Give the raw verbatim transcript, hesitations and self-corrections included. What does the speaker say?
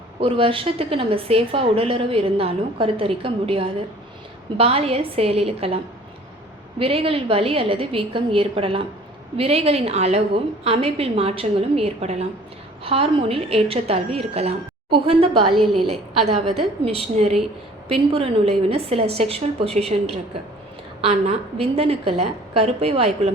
ஒரு வருஷத்துக்கு நம்ம சேஃபாக உடலுறவு இருந்தாலும் கருத்தரிக்க முடியாது. பாலியல் செயலிழக்கலாம். விரைகளில் வலி அல்லது வீக்கம் ஏற்படலாம். விரைகளின் அளவும் அமைப்பில் மாற்றங்களும் ஏற்படலாம். ஹார்மோனில் ஏற்றத்தாழ்வு இருக்கலாம். உகந்த பாலியல் நிலை, அதாவது மிஷினரி, பின்புற நுழைவுன்னு சில செக்ஷுவல் பொசிஷன் இருக்குது. ஆனால் விந்தணுக்களை கருப்பை வாய்க்குள்ள.